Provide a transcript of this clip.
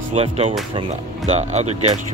Left over from the other guest